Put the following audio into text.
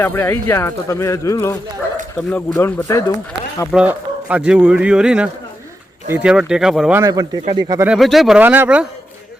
આપણે આવી ગયા તો તમે જોઈ લો, તમને ગુડાઉન બતાવી દઉં. આપણે આ જે ઓયડીઓ રહી ને, એથી આપણે ટેકા ભરવાના, પણ ટેકા દેખાતા નહીં. ભાઈ, ચોય ભરવાના આપણે?